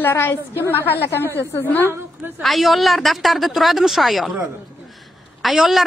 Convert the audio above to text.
Rais kim? Mahalla komissiyasi sizmi? Ayollar daftarida turadimi shu ayol? Turadi. Ayollar.